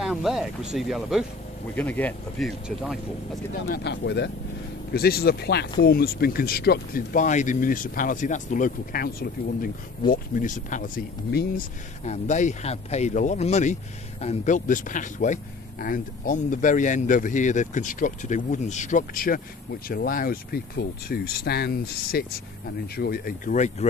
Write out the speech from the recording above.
Down there, we see the Yellow Booth. We're going to get a view to die for. Let's get down that pathway there, because this is a platform that's been constructed by the municipality. That's the local council, if you're wondering what municipality means. And they have paid a lot of money and built this pathway. And on the very end over here, they've constructed a wooden structure which allows people to stand, sit and enjoy a great, great